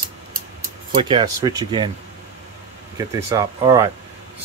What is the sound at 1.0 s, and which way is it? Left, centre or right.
Speech, centre.